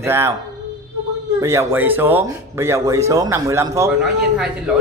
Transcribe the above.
Sao? Bây giờ quỳ xuống, bây giờ quỳ xuống năm 15 phút. Rồi nói với anh hai xin lỗi.